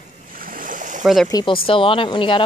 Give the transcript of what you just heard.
Were there people still on it when you got up?